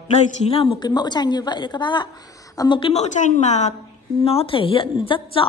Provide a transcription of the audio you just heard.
Đây chính là một cái mẫu tranh như vậy đấy các bác ạ. Một cái mẫu tranh mà nó thể hiện rất rõ.